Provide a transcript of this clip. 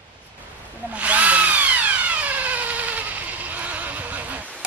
Es la más grande, ¿no?